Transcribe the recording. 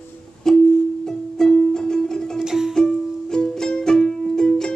(no speech)